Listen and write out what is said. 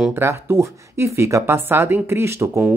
Contra Arthur e fica passada em Cristo com o